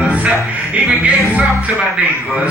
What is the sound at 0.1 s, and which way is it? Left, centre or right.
Music, right.